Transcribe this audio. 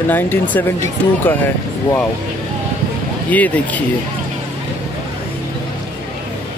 1972 का है। वाह, ये देखिए।